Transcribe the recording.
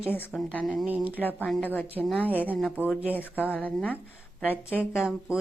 చేసుకుంటానండి. ఇంట్లో పండుగ వచ్చినా ఏదన్నా పూజ చేసుకోవాలన్నా ప్రత్యేక పూజ.